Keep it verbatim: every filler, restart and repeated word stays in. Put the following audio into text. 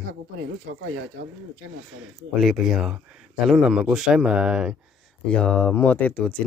Ua li bây giờ là lúc nào mà cô sai mà giờ mua tay tụ.